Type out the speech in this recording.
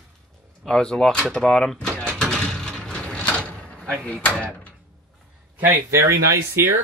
Oh, is the lock at the bottom? Yeah, I hate that. Okay, very nice here.